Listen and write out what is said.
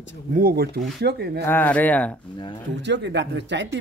Mua của chủ trước thì này. À đây à. Chủ trước thì đặt là trái tim.